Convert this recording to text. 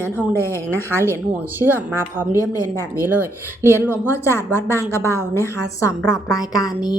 ทองแดงนะคะ เหรียญห่วงเชื่อมมาพร้อมเลี่ยมเลนแบบนี้เลย เหรียญหลวงพ่อจาดวัดบางกระเบานะคะสำหรับรายการนี้